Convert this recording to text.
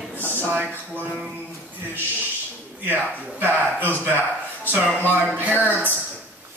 Cyclone-ish. Yeah, bad. It was bad. So my parents.